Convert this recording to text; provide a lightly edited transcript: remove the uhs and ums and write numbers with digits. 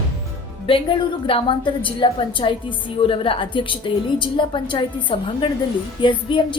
ಬೆಂಗಳೂರು ಗ್ರಾಮಾಂತರ ಜಿಲ್ಲಾ ಪಂಚಾಯಿತಿ ಸಿಇಒರವರ ಅಧ್ಯಕ್ಷತೆಯಲ್ಲಿ ಜಿಲ್ಲಾ ಪಂಚಾಯಿತಿ ಸಭಾಂಗಣದಲ್ಲಿ ಎಸ್ಬಿಎಂಜಿ.